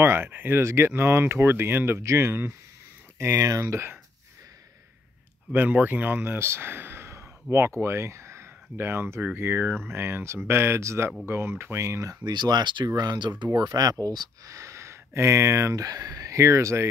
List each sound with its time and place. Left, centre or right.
0.0 s speech: right
5.5 s speech: right
12.3 s speech: right
13.6 s speech: right
14.5 s speech: right